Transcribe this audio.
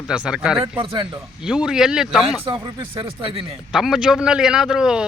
ಸರ್ಕಾರಕ್ಕೆ. 100%. ಇವ್ರು ಎಲ್ಲಿ ತಮ್ಮ ಲ್ಯಾಕ್ಸ್ ಆಫ್ ರುಪೀಸ್ ಸೇರಿಸ್ತಾ ಇದ್ದೀನಿ. ತಮ್ಮ ಜೋಬ್ನಲ್ಲಿ ಏನಾದರೂ.